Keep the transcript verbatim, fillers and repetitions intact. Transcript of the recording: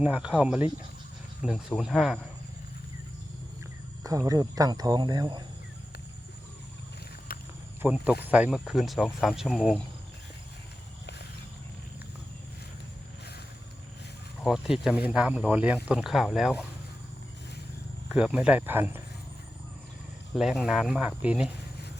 นาข้าวมะลิ หนึ่งศูนย์ห้า ข้าวเริ่มตั้งท้องแล้ว ฝนตกใสเมื่อคืน สองสาม ชั่วโมง พอที่จะมีน้ำหล่อเลี้ยงต้นข้าวแล้ว เกือบไม่ได้พัน แล้งนานมากปีนี้